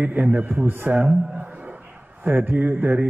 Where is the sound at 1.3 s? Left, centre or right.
Right.